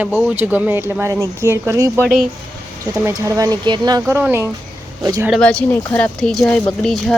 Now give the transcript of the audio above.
બહુ જ ગમે, એટલે મારે એની કેર કરવી પડે. જો તમે ઝાડવાની કેર ના કરો ને તો ઝાડવા છે ને ખરાબ થઈ જાય, બગડી જાય.